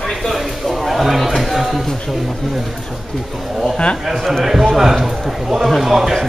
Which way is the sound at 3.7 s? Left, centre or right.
Left.